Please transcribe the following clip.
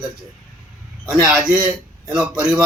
છે અને આજે એનો પરિવાર.